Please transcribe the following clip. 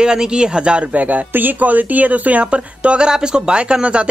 नहीं कि ये 1000 रुपए का है। तो ये क्वालिटी है दोस्तों यहाँ पर। तो अगर आप इसको बाय करना चाहते